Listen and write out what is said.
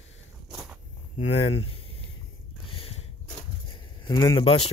And then the bus